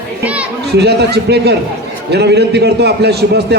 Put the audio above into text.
सुजाता चिपळेकर यांना विनंती करतो आपल्या शुभहस्ते.